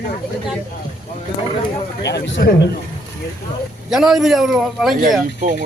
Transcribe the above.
ஜனாதிபதி அவர்கள் வழங்கிய. இப்போ.